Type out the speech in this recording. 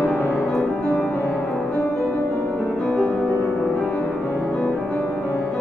(no speech)